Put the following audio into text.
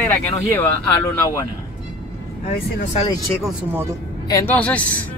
Que nos lleva a Lunahuaná. A ver si no sale Che con su moto. Entonces,